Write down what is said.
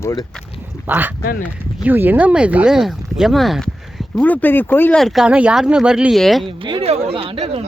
வா. ஐயோ, என்னம்மா இது? ஏம்மா, இவ்வளோ பெரிய கோயிலாக இருக்கா? ஆனால் யாருமே வரலையே.